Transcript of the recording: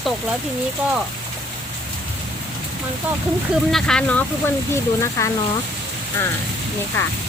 ตกแล้วทีนี้ก็ มันก็ครึ้มๆนะคะเนาะเพื่อนๆพี่ดูนะคะเนาะ นี่ค่ะ